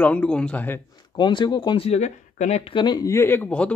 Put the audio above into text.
Ground कौन सा है, कौन से को कौन सी जगह कनेक्ट करें। ये एक बहुत।